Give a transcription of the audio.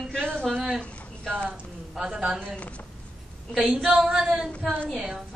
그래서 저는 그러니까 맞아, 나는 그러니까 인정하는 편이에요.